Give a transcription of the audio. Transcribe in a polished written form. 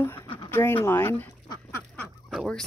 Drain line that works.